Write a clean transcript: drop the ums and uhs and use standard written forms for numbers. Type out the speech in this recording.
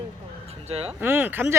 감자야? 응, 감자.